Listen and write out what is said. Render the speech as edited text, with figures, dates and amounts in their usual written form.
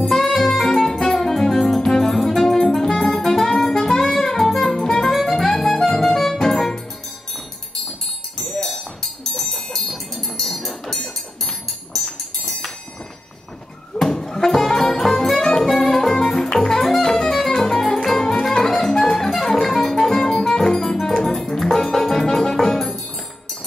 Yeah.